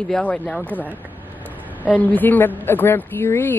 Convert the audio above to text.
Right now in Quebec. And we think that a Grand Prix.